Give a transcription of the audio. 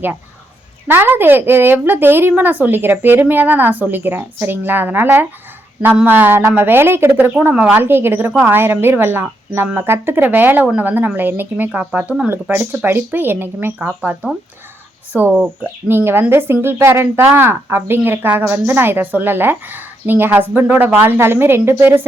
நான் அது எவ்வளோ தைரியமாக நான் சொல்லிக்கிறேன், பெருமையாக தான் நான் சொல்லிக்கிறேன், சரிங்களா? அதனால் நம்ம நம்ம வேலையை கெடுக்கிறக்கும் நம்ம வாழ்க்கையை கெடுக்கிறக்கும் 1000 பேர் வரலாம். நம்ம கற்றுக்கிற வேலை ஒன்று வந்து நம்மளை என்றைக்குமே காப்பாற்றும். நம்மளுக்கு படித்த படிப்பு என்றைக்குமே காப்பாற்றும். ஸோ நீங்கள் வந்து சிங்கிள் பேரண்ட் தான் அப்படிங்கிறக்காக வந்து நான் இதை சொல்லலை. நீங்கள் ஹஸ்பண்டோட வாழ்ந்தாலுமே ரெண்டு பேரும்.